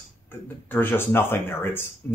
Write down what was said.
There's just nothing there. It's